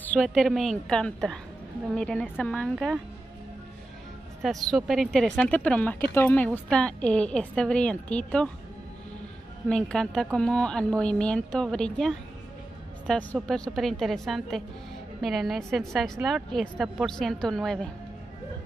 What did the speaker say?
Suéter me encanta. Miren esta manga. Está súper interesante, pero más que todo me gusta este brillantito. Me encanta cómo al movimiento brilla. Está súper, súper interesante. Miren, es en size large y está por 109.